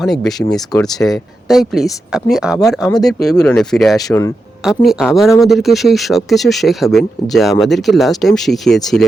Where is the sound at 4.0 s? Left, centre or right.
Centre.